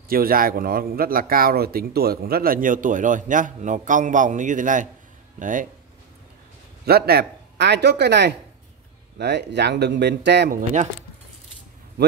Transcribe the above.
Chiều dài của nó cũng rất là cao rồi, tính tuổi cũng rất là nhiều tuổi rồi nhá. Nó cong vòng như thế này. Đấy. Rất đẹp. Ai chốt cây này? Đấy, dáng đứng Bến Tre mọi người nhá. Với